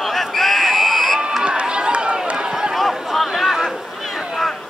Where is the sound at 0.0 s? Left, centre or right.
Centre.